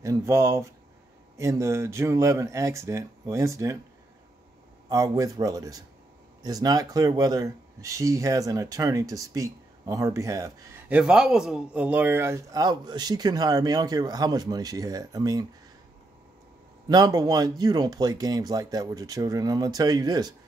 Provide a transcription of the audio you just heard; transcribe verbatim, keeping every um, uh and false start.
Involved in the June eleventh accident or incident are with relatives. It's not clear whether she has an attorney to speak on her behalf. If I was a, a lawyer, I, I, she couldn't hire me. I don't care how much money she had. I mean, number one, you don't play games like that with your children. I'm gonna tell you this.